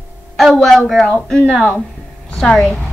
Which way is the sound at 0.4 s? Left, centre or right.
Centre.